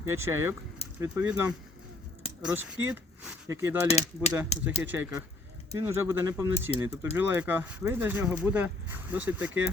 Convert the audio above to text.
Ячейок. Відповідно, розплід, який далі буде у цих ячейках, він вже буде неповноцінний. Тобто бджола, яка вийде з нього, буде досить таки.